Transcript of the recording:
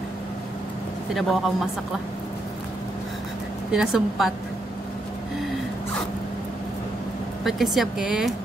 Tidak bawa kamu masak lah. Tidak sempat. Cepat kasi siap, okey.